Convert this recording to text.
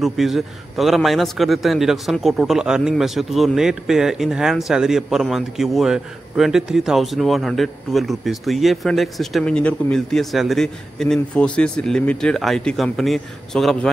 Rupees. तो अगर minus कर देते हैं डिडक्शन को टोटल अर्निंग में से, तो जो नेट पे है, in hand salary है पर मंथ की, वो है 23,112 रुपीज़। तो ये फ्रेंड एक सिस्टम इंजीनियर को मिलती है salary in Infosys limited IT company. So अगर आप ज्वाइन